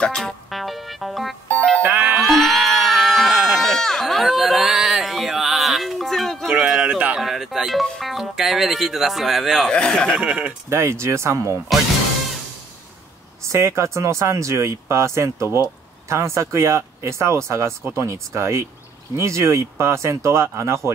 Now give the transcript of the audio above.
だけ。あー、いいわ。全然わかんない。これはやられた。やられた。1回目でヒント出すのやめよう。第13問。はい。生活の31%を探索や餌を探すことに使い、21%は穴掘。